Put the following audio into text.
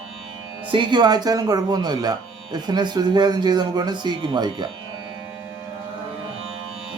സിക്ക് വായിച്ചാലും കുഴപ്പമൊന്നുമില്ല. എഫിനെ ശ്രുതിഭേദം ചെയ്ത് നമുക്ക് വേണമെങ്കിൽ സിക്കും വായിക്കാം.